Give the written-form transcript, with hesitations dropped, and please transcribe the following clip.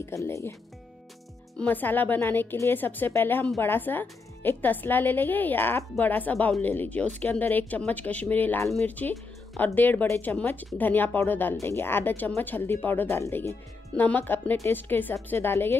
कर लेंगे। मसाला बनाने के लिए सबसे पहले हम बड़ा सा एक तसला ले लेंगे या आप बड़ा सा बाउल ले लीजिए। उसके अंदर 1 चम्मच कश्मीरी लाल मिर्ची और 1.5 बड़े चम्मच धनिया पाउडर डाल देंगे, आधा चम्मच हल्दी पाउडर डाल देंगे, नमक अपने टेस्ट के हिसाब से डालेंगे।